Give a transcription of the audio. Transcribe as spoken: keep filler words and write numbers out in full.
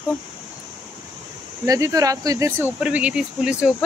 नदी तो रात को इधर से ऊपर भी गई थी, इस पुलिस से ऊपर।